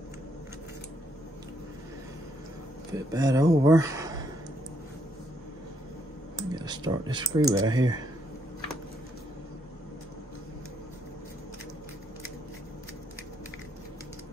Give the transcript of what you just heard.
Flip that over. I gotta start this screw right here.